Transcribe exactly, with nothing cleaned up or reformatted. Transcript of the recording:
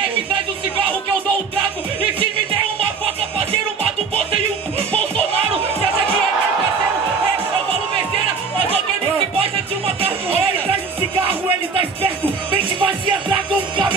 Me traz um cigarro que eu dou um trago. E se me der uma faca, parceiro, mato você e o Bolsonaro. Você acha que é meu parceiro? É, eu falo besteira, mas só que ele se gosta de uma cachoeira. Ele traz um cigarro, ele tá esperto. Mente vazia, traga um.